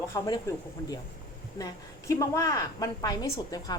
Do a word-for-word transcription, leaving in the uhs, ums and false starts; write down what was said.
ว่าเขาไม่ได้คุยกับคนคนเดียว นะคิดมาว่ามันไปไม่สุดในความ